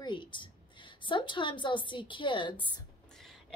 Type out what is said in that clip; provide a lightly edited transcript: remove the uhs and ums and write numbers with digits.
Sometimes I'll see kids.